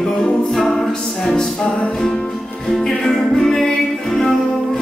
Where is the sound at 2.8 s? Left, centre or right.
Centre.